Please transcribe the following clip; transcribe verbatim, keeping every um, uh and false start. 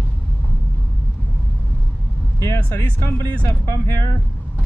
Yeah, so these companies have come here.